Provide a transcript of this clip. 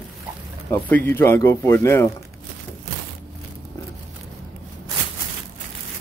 I think you trying to go for it now.